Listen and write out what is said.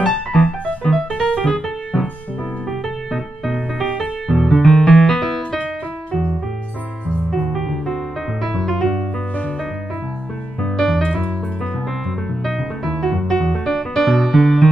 (no speech)